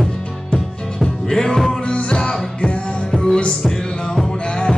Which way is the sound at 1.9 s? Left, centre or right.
Left.